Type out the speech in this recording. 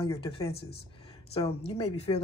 Your defenses. So you may be feeling